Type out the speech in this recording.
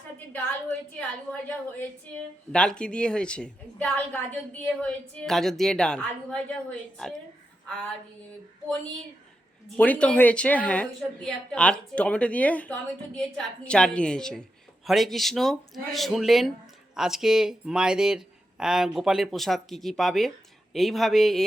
সাথে ডাল হয়েছে, আলু ভাজা হয়েছে। ডাল কি দিয়ে হয়েছে? ডাল গাজর দিয়ে হয়েছে। গাজর দিয়ে ডাল। আলু ভাজা হয়েছে, আর পনির। পনির তো হয়েছে, হ্যাঁ। ওইসব দিয়ে একটা হয়েছে। আর টমেটো দিয়ে? টমেটো দিয়ে চাটনি। চাটনি হয়েছে। হরে কৃষ্ণ। শুনলেন আজকে মায়েদের গোপালের প্রসাদ কী কী পাবে এইভাবে।